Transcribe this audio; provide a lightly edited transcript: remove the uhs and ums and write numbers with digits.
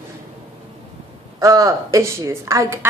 Issues.